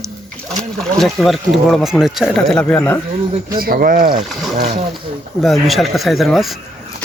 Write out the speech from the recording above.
যাক, এবার কিন্তু বড় মাছ মনে হচ্ছে, এটা তেলাপিয়া না, বা বিশাল একটা সাইজের মাছ।